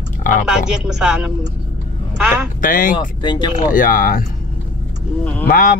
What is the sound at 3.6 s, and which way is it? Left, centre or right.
Speech, left.